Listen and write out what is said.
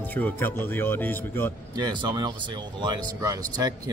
Through a couple of the ideas we got. Yeah, so I mean, obviously all the latest and greatest tech.